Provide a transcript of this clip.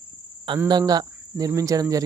అందంగా నిర్మించడం జరిగింది.